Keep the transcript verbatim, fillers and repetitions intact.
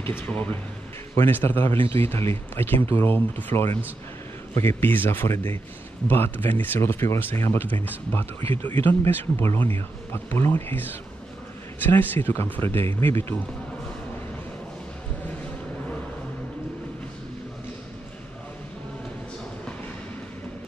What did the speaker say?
Tickets probably. When I started traveling to Italy, I came to Rome, to Florence, okay, Pisa for a day, but Venice, a lot of people are saying about Venice, but you, you don't mention Bologna, but Bologna is, it's a nice city to come for a day, maybe two.